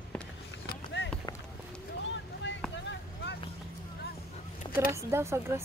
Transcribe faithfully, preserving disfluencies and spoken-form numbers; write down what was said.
Grass daw, sa grass.